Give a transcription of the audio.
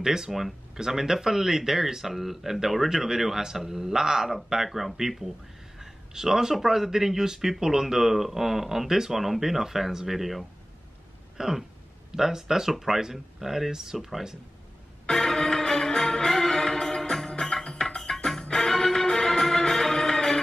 This one, because I mean, definitely there is the original video has a lot of background people, so I'm surprised they didn't use people on this one, on Binafan's video. That's surprising. That is surprising.